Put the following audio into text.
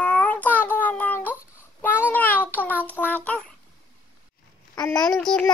Candy തന്നോണ്ട് ഞാനിനി വഴക്കുണ്ടാക്കില്ല കേട്ടോ. അന്നാണെങ്കിൽ.